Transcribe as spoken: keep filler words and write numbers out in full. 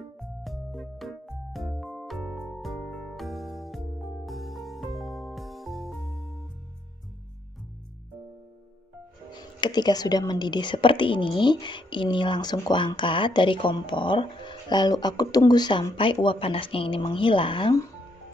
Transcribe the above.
Ketika sudah mendidih seperti ini, ini langsung kuangkat dari kompor, lalu aku tunggu sampai uap panasnya ini menghilang.